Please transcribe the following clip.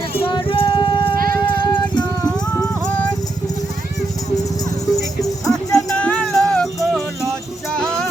করে না হয়, থাকে না লোক লজ্জা।